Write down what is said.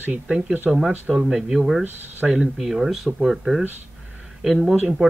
Say thank you so much to all my viewers, silent viewers, supporters, and most importantly,